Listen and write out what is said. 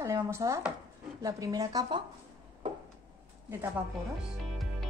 Le vamos a dar la primera capa de tapaporos.